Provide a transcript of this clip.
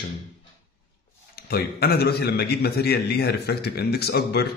طيب أنا دلوقتي لما أجيب material ليها refractive index أكبر.